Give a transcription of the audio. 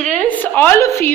Students, all of you.